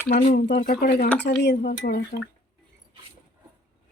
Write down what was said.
মানু, দরকার পড়ে গামছা দিয়ে ধর কড়াটা।